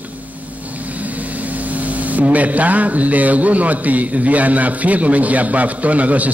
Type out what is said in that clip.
Μετά λέγουν ότι για να φύγουμε και από αυτό να δώσει.